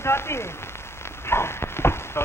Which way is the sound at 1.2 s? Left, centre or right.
Left.